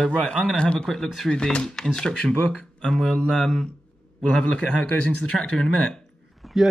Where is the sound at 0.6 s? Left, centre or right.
Left.